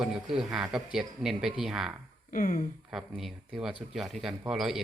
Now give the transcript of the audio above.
พิ่นก็คือ5กับ7เน้นไปที่5ครับนี่ถือว่าสุดยอดที่กันพ่อร้อยเอ็ด